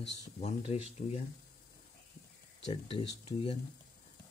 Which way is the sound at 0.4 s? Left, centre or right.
Left.